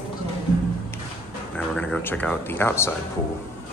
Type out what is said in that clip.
Now we're gonna go check out the outside pool.